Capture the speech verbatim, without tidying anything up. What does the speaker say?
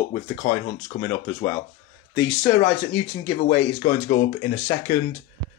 With the coin hunts coming up as well. The Sir Isaac Newton giveaway is going to go up in a second.